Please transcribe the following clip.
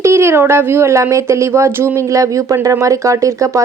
இன்டீரியரோட view எல்லாமே தெளிவாக ஜூமிங்கில் view பண்ணுற மாதிரி காட்டியிருக்க.